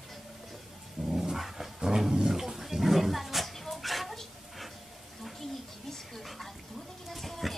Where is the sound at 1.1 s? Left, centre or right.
Centre.